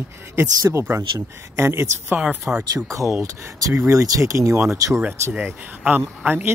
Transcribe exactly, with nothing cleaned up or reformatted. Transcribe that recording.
It's Sybil Brunchen, and it's far, far too cold to be really taking you on a tourette today. Um, I'm in.